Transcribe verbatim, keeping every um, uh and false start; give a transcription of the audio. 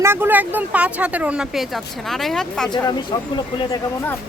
ওড়নাগুলো একদম পাঁচ হাতের ওড়না পেয়ে যাচ্ছেন, আড়াই হাত পাঁচ হাত। আমি সবগুলো খুলে দেখাবো না।